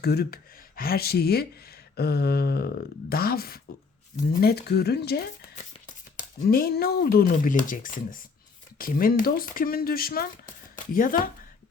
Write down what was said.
Görüp her şeyi daha net görünce neyin ne olduğunu bileceksiniz. Kimin dost, kimin düşman ya da.